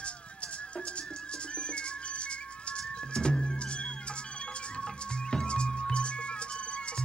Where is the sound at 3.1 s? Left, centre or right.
Left.